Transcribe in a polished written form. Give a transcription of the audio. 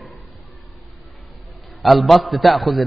البسط تأخذ.